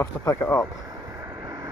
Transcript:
Have to pick it up.